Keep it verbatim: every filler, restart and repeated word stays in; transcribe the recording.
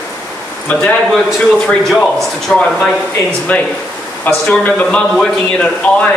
My dad worked two or three jobs to try and make ends meet. I still remember Mum working in an iron.